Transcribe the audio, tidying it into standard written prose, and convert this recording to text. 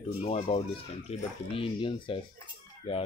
To know about this country, but we Indians as they are.